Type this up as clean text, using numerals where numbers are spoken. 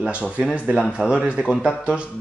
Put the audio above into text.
Las opciones de lanzadores de contactos.